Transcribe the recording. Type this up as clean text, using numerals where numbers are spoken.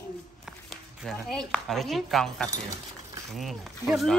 អានេះជីកង់កាត់ទៀត។